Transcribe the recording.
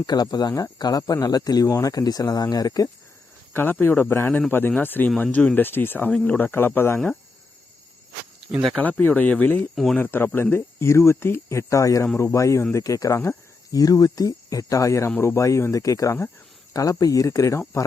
கலப்பை தாங்க. கலப்பை நல்ல தெளிவான கண்டிஷனில் தாங்க இருக்குது. கலப்பையோட பிராண்டுன்னு பார்த்தீங்கன்னா ஸ்ரீ மஞ்சு இண்டஸ்ட்ரீஸ் அவங்களோட கலப்பை தாங்க. இந்த கலப்பையுடைய விலை ஓனர் தரப்புலேருந்து 28,000 ரூபாய் வந்து கேட்குறாங்க. 28,000 ரூபாய் வந்து கேட்குறாங்க. கலப்பை இருக்கிற இடம்.